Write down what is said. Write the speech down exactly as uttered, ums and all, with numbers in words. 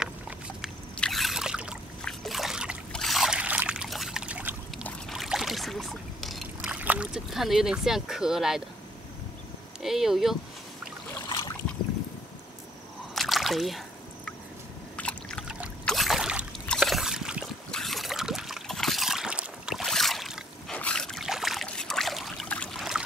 这个是不是？哦，这个看的有点像壳来的。哎呦呦，肥呀！